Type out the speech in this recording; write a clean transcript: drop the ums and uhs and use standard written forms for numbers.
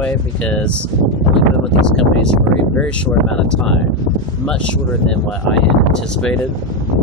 Because I've only been with these companies for a very short amount of time, much shorter than what I had anticipated.